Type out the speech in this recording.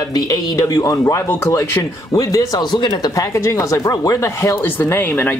The AEW Unrivaled Collection. With this, I was looking at the packaging. I was like, bro, where the hell is the name? And I